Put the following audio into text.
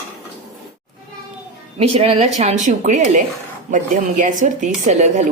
मिश्रणाला छानशी उकळी आले. मध्यम गॅसवरती सलग हलवून.